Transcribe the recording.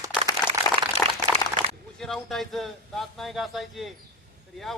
उशिरा उठायचं, दात नाही घासायचे, तर या.